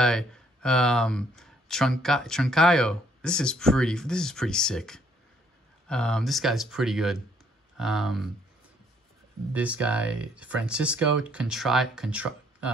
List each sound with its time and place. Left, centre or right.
0.0 s speech: centre
9.5 s speech: centre